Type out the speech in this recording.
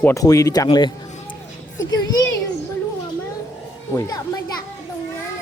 หัวทุยดีจังเลย สกิลลี่อยู่บนหัวมัน อุ้ย จะมาดักตรงนั้น